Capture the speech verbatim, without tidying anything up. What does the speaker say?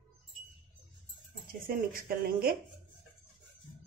अच्छे से मिक्स कर लेंगे।